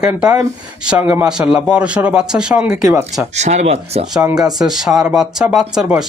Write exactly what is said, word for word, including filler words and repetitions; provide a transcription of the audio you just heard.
Time সঙ্গে মাশাল্লাহ বড় সড়ো বাচ্চা, সঙ্গে কি বাচ্চা? ষাঁড় বাচ্চা। সঙ্গে আছে ষাঁড় বাচ্চা। বাচ্চার বয়স?